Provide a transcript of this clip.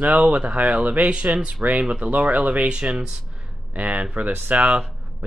Snow with the higher elevations, rain with the lower elevations, and further south, we